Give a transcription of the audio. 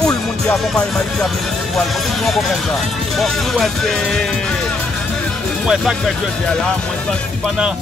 Foul moun ki akonpaye majistra Bien-Aimé pou al vote, kijan w konprann sa? Bon, m wè sa k fèt jodi a la, mwen santi pandan.